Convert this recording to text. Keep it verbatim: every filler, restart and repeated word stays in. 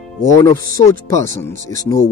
One of such persons is no.